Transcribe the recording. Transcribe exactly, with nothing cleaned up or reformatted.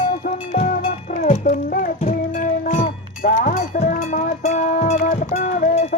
सुंद वक्रतुंड त्रिनयना दास रामाचा वाट पावे.